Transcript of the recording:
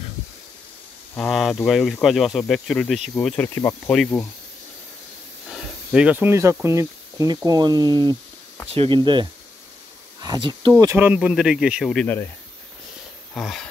아, 누가 여기까지 와서 맥주를 드시고 저렇게 막 버리고. 여기가 속리산 국립공원 지역인데 아직도 저런 분들이 계셔, 우리나라에. 아.